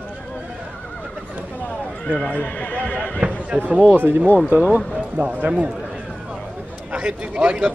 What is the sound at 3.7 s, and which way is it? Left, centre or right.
Speech, right.